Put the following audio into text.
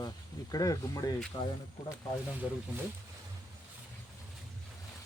ఇక్కడే గుమ్మడి కాయ అనేది కూడా కాయడం జరుగుతుంది.